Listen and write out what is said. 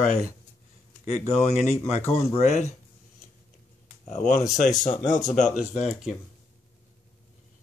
I get going and eat my cornbread, I want to say something else about this vacuum.